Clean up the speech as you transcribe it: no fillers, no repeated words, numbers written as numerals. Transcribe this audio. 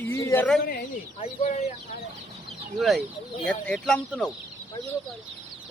ఈ ఎర్ర ఇవి ఎట్లా అమ్ముతున్నావు? 10 రూపాయలు.